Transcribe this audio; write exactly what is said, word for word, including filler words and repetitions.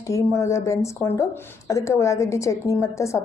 Steam ಒಳಗೆ ಬೆನ್ಸ್ಕೊಂಡು ಅದಕ್ಕೆ ಉಳ್ಳಾಗಡ್ಡಿ ಚಟ್ನಿ ಮತ್ತು.